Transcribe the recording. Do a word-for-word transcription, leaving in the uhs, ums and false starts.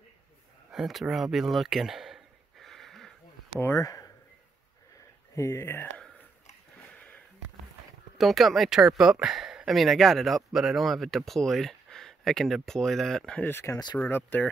That's where I'll be looking. Or, yeah. Don't got my tarp up. I mean, I got it up, but I don't have it deployed. I can deploy that. I just kinda threw it up there.